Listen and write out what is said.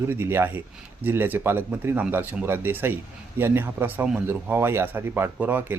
दिली आहे. जिल्ह्याचे पालकमंत्री नामदार शंभूराज देसाई यांनी हा प्रस्ताव मंजूर व्हावा यासाठी पाठपुरावा केला.